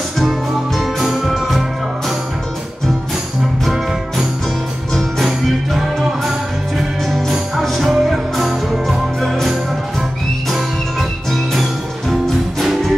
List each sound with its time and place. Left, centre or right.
0.2 s music: centre
3.6 s music: centre